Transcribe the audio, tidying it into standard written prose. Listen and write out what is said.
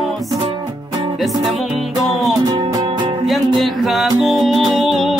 De este mundo te han dejado.